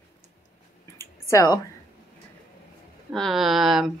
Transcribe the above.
So,